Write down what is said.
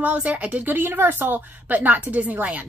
While I was there. I did go to Universal, but not to Disneyland.